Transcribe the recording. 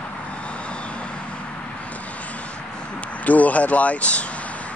Dual headlights.